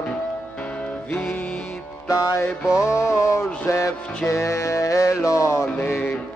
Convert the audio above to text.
Witaj Boże wcielony.